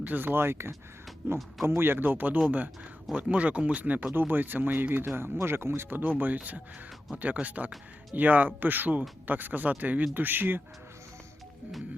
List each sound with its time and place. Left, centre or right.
0.0 s speech: right
3.2 s speech: right
4.1 s speech: right
6.0 s speech: right